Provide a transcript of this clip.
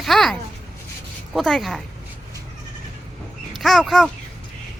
খায়? কোথায় খায়? খাও খাও।